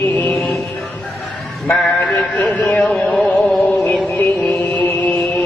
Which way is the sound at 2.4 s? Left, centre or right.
Left.